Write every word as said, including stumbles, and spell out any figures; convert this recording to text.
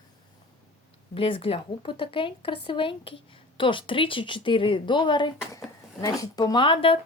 Блеск для губ такий красивенький. Тож три чи чотири долари. Значить, помада.